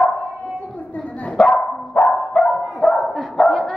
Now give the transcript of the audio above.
あ、いや。